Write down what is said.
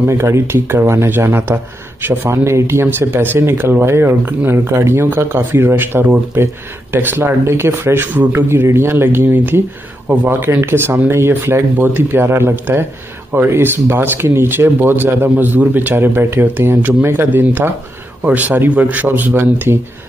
हमें गाड़ी ठीक करवाने जाना था। शफान ने ATM से पैसे निकलवाए और गाड़ियों का काफ़ी रश था रोड पे। टेक्सला अड्डे के फ्रेश फ्रूटों की रेहड़ियाँ लगी हुई थी और वाक एंड के सामने ये फ्लैग बहुत ही प्यारा लगता है और इस बांस के नीचे बहुत ज़्यादा मजदूर बेचारे बैठे होते हैं। जुम्मे का दिन था और सारी वर्कशॉप्स बंद थी।